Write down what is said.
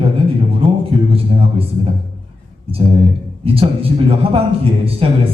라는 이름으로 교육을 진행하고 있습니다. 이제 2021년 하반기에 시작을 했습니다.